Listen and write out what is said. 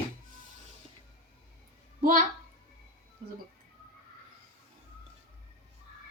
बुवा. तुझं बघते.